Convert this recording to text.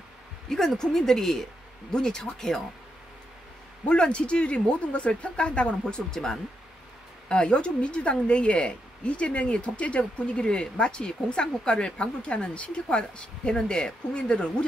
이건 국민들이 눈이 정확해요. 물론 지지율이 모든 것을 평가한다고는 볼 수 없지만 요즘 민주당 내에 이재명이 독재적 분위기를 마치 공산국가를 방불케 하는 신격화되는데 국민들은.